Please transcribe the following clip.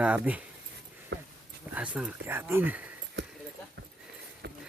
Grabe. Taas ng akyatin.